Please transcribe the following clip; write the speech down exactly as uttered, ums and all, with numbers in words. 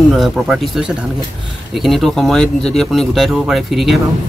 Properties হৈছে ধান খেৰ। এইখিনিতো সময়ত যদি আপুনি গোটাই থ'ব পাৰে, ফ্ৰীকৈ পাব।